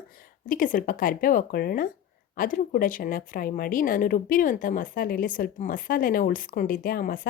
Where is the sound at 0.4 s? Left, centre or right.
Left.